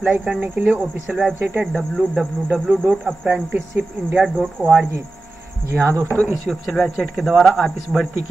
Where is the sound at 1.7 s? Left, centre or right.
Centre.